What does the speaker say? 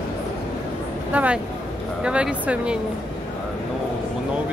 Давай, говори свое мнение. Ну, много.